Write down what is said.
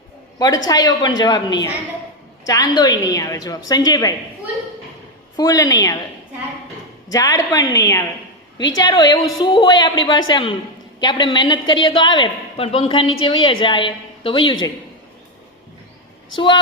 પડછાયો પણ જવાબ નહીં આવે. ચાંદોય નહીં આવે જવાબ. સંજયભાઈ? ફૂલ નહીં આવે. ઝાડ પણ નહીં આવે. વિચારો, એવું શું હોય આપણી પાસે એમ કે આપણે મહેનત કરીએ તો આવે, પણ પંખા નીચે વૈયા જાય તો વયું જાય. શું?